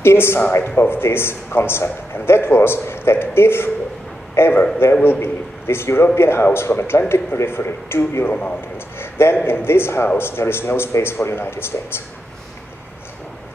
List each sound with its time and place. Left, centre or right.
0.0 s a man's voice: left